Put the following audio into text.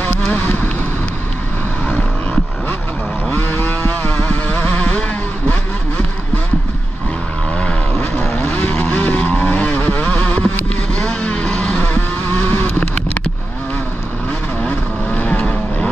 (no speech)